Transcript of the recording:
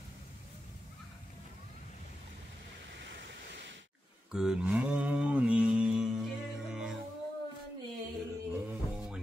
Good morning. Good morning. Good morning.